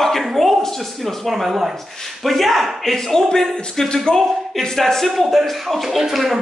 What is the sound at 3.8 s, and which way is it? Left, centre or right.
Music, left.